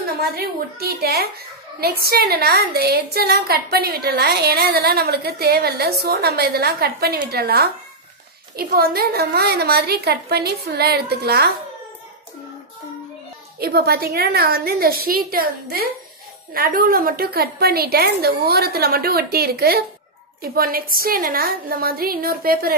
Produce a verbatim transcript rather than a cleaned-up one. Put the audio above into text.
இந்த மாதிரி ஒட்டிட்டேன். நெக்ஸ்ட் என்னன்னா இந்த எட்ஜெல்லாம் கட் பண்ணி விட்டுடலாம். ஏன்னா இதெல்லாம் நம்மளுக்கு தேவையில்லை. ஸோ நம்ம இதெல்லாம் கட் பண்ணி விட்டுடலாம். இப்போ வந்து நம்ம இந்த மாதிரி கட் பண்ணி ஃபுல்லாக எடுத்துக்கலாம். இப்போ பார்த்தீங்கன்னா நான் வந்து இந்த ஷீட்டை வந்து நடுவில் மட்டும் கட் பண்ணிட்டேன். இந்த ஓரத்தில் மட்டும் ஒட்டி இருக்கு. இப்போ நெக்ஸ்ட் என்னன்னா இந்த மாதிரி இன்னொரு பேப்பர்.